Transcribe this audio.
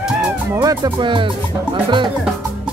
Movete pues, Andrés.